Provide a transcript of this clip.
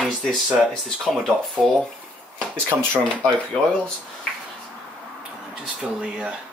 Is this Commodot 4. This comes from OP Oils. Just fill the